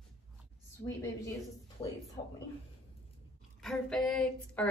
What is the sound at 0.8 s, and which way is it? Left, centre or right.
Speech, centre.